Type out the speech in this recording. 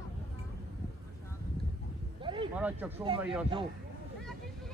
Maradj csak Somlai, az jó.